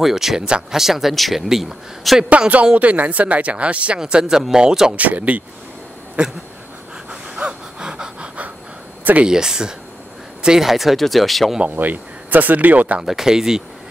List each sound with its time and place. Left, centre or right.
0.0 s speech: centre
2.2 s speech: right
4.0 s speech: centre
4.9 s speech: right
6.2 s speech: right
7.1 s gasp: right
9.2 s speech: centre
11.7 s speech: right
13.0 s speech: centre